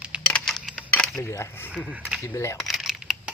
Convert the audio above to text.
ไม่เหลือ กินไปแล้ว